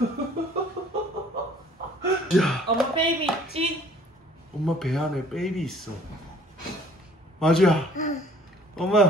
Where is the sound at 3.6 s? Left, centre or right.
Right.